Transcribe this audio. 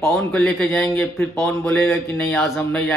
पवन को लेके जाएंगे, फिर पवन बोलेगा कि नहीं आज हम नहीं।